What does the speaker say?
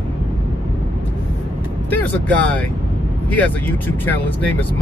There's a guy, he has a YouTube channel. His name is